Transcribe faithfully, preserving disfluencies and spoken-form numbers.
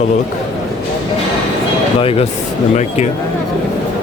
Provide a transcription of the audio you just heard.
Kalabalık. Daygas demek ki.